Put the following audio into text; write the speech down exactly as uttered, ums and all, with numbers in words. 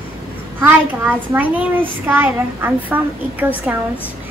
Hi guys, my name is Skylar. I'm from Eco Scouts.